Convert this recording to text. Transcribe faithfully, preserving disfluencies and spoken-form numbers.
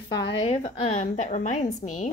Five. Um, that reminds me.